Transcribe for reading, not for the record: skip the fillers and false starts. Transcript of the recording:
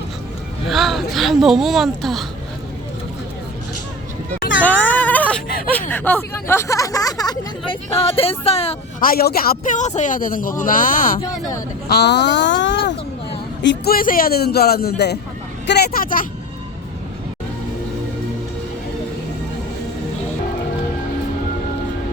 사람 너무 많다. 아, 됐어요. 아, 여기 앞에 와서 해야 되는 거구나. 아, 입구에서 해야 되는 줄 알았는데. 그래, 타자.